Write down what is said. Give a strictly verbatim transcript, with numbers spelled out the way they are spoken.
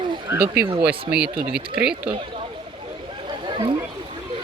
До пів восьмої тут відкрито. Ну,